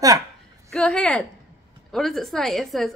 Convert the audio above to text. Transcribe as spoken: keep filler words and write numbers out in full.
Go ahead. What does it say? It says,